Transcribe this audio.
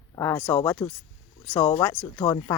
สวสุธรฟา